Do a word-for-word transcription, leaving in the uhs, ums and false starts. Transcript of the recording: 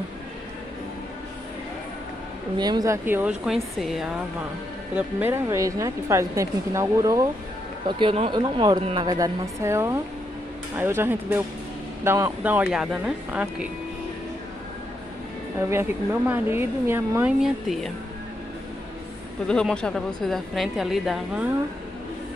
Viemos aqui hoje conhecer a Havan pela primeira vez, né? Que faz um tempinho que inaugurou. Só que eu não, eu não moro, na verdade, em Maceió. Aí hoje a gente veio dar uma, dar uma olhada, né? Aqui. Eu vim aqui com meu marido, minha mãe e minha tia. Depois eu vou mostrar pra vocês a frente ali da Havan.